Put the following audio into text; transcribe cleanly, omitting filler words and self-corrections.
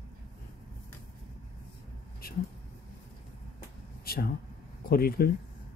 자, 고리를.